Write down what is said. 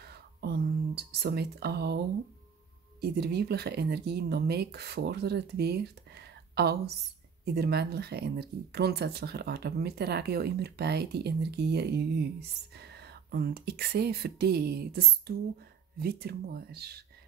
Und somit auch in der weiblichen Energie noch mehr gefordert wird als in der männlichen Energie, grundsätzlicher Art. Aber wir tragen ja immer beide Energien in uns. Und ich sehe für dich, dass du weiter musst.